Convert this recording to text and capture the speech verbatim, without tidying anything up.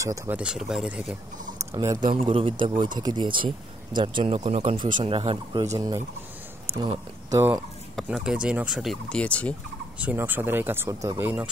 অথবা দেশের বাইরে থেকে। আমি একদম গুরুবিদ্যা বই থেকে দিয়েছি, যার জন্য কোনো কনফিউশন রাখার প্রয়োজন নাই। তো আপনাকে যে নকশাটি দিয়েছি সেই নকশা দ্বারাই কাজ করতে হবে। এই নকশা।